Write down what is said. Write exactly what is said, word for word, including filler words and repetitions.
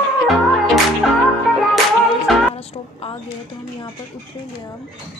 Guys हमारा stop आ गया है, तो हम यहाँ पर उतरेंगे अब।